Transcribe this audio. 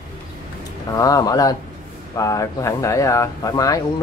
Đó, mở lên và có thể thoải mái uống.